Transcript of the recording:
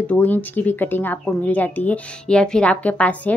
2 inch की भी cutting आपको मिल जाती है, या फिर आपके पास है।